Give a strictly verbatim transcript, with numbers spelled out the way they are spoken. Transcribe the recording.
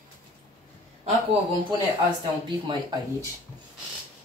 Acum vom pune astea un pic mai aici.